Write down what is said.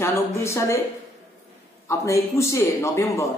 96 সালে আপনার 21শে নভেম্বর।